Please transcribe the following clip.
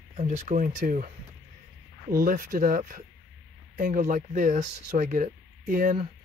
I'm just going to lift it up angled like this so I get it in.